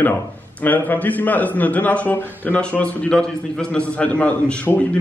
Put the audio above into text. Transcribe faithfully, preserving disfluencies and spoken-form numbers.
Genau. Äh, Fantissima ist eine Dinnershow. Dinnershow ist für die Leute, die es nicht wissen, das ist halt immer ein Show-Element.